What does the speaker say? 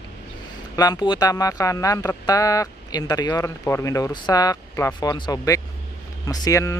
Lampu utama kanan retak, interior power window rusak, plafon sobek, mesin.